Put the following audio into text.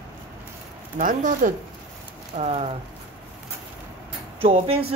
南它的左边是。